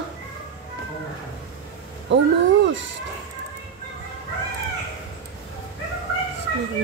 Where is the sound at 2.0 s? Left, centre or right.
Right.